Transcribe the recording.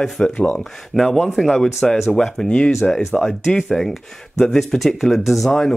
foot long. Now, one thing I would say as a weapon user is that I do think that this particular design of